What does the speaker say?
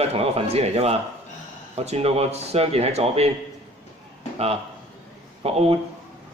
係同一個分子嚟啫嘛。我轉到個雙鍵喺左邊，啊，個 O。